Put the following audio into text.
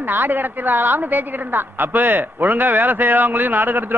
நாடு கடத்திடுவாங்களாம்னு பேசிக்கிட்டு இருந்தான். அப்ப ஒழுங்கா வேலை செய்யறவங்களையும் நாடு கடத்தி.